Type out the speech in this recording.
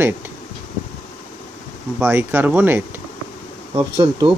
Bicarbonate, option 2.